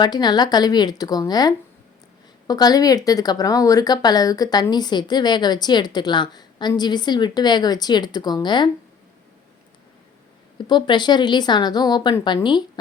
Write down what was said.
வாட்டி நல்லா கழுவி எடுத்துக்கோங்க. இப்போ கழுவி எடுத்ததுக்கப்புறமா 1 கப் அளவுக்கு தண்ணி சேர்த்து வேக வச்சு எடுத்துக்கலாம். 5 விசில் விட்டு வேக வச்சு எடுத்துக்கோங்க. இப்போது ப்ரெஷர் ரிலீஸ் ஆனதும் ஓப்பன் பண்ணி.